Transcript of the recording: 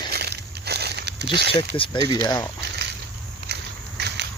Just check this baby out.